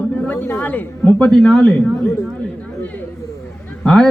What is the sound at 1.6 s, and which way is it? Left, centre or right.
Speech, centre.